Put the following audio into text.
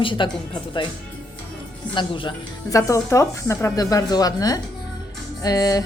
Mi się ta gumka tutaj na górze. Za to top naprawdę bardzo ładny.